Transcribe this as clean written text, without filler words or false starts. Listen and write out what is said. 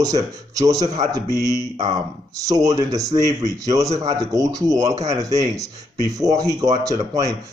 Joseph had to be sold into slavery. Joseph had to go through all kind of things before he got to the point.